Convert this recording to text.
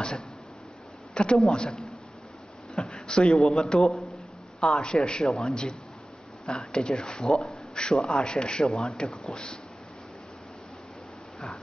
生，他真往生。所以我们读《阿阇世王经》，啊，这就是佛说阿阇世王这个故事。啊。